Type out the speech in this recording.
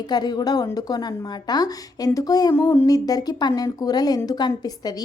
Curry కూడా వండుకోను అనమాట. ఎందుకో ఏమో ఉన్న ఇద్దరికి 12 కూరలు ఎందుకు అనిపిస్తుంది.